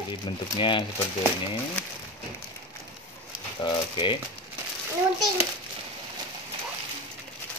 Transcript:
Jadi bentuknya seperti ini. Oke. Gunting.